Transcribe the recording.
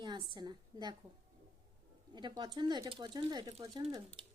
আসছে না। দেখো, এটা পছন্দ, এটা পছন্দ, এটা পছন্দ।